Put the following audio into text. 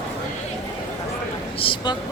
Şş, bak.